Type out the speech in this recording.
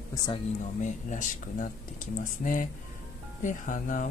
うさぎの目らしくなってきますね。で、鼻。